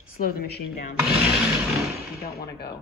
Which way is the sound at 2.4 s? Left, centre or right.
Left.